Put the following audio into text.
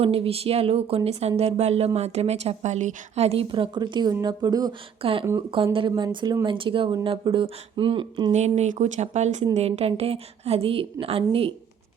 కొన్ని విషయాలు కొన్ని సందర్భాల్లో మాత్రమే చెప్పాలి. అది ప్రకృతి ఉన్నప్పుడు, కొందరు మనుషులు మంచిగా ఉన్నప్పుడు. నేను నీకు చెప్పాల్సింది ఏంటంటే అది అన్నీ.